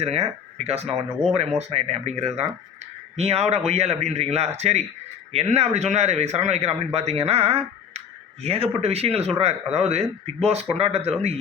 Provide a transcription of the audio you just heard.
Because நான் கொஞ்சம் over emotion ஆகிட்டேன் அப்படிங்கிறது தான். நீ ஆவடா கொய்யால் அப்படின்றீங்களா? சரி, என்ன அப்படி சொன்னார் சரவண விக்ரம் அப்படின்னு பார்த்தீங்கன்னா, ஏகப்பட்ட விஷயங்கள் சொல்கிறார். அதாவது பிக் பாஸ் கொண்டாட்டத்தில் வந்து